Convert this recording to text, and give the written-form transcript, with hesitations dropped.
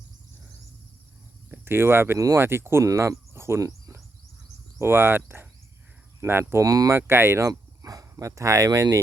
ถือว่าเป็นงัวที่คุ้นเนาะคุ้น เพราะว่า ขนาดผมมาไก่เนาะ มาถ่ายมานี่